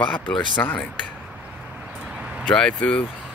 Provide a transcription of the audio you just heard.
Popular Sonic. Drive-through.